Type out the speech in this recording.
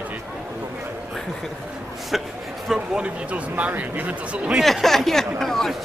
But one of you does Mario, the other doesn't Luigi. Yeah.